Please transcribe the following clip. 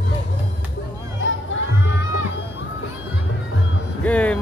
Nggih.